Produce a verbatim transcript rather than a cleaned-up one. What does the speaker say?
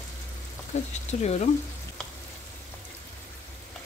Karıştırıyorum.